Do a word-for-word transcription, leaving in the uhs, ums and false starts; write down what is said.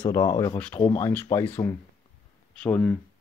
Oder eure Stromeinspeisung schon.